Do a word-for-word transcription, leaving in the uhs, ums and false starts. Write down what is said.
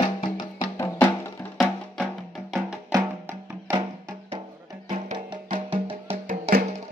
(no speech)